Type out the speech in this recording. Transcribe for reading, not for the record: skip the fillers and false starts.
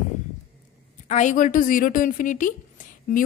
I equal to 0 to infinity mu.